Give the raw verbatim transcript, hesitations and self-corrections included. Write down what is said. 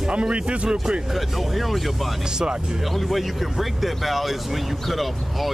I'm gonna read this real quick. Cut no hair on your body. Slack. The only way you can break that vow is when you cut off all.